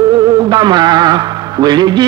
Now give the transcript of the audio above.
Gama wèrè jí.